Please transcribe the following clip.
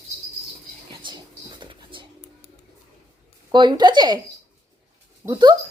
গেছে ভুতুর কাছে। কই উঠেছে ভুতু?